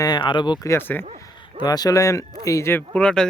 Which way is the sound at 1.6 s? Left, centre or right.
Left.